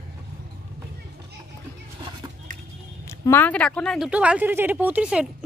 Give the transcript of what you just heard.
মাকে ডাকো না, দুটো বালতি রয়েছে, এটা 35।